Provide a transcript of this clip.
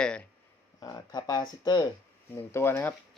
capacitor 1ตัวนะครับ